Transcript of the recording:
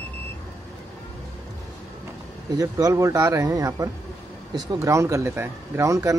ये जो 12 वोल्ट आ रहे हैं यहाँ पर, इसको ग्राउंड कर लेता है। ग्राउंड करने।